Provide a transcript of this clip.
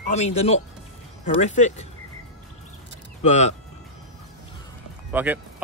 I mean, they're not horrific, but fuck it.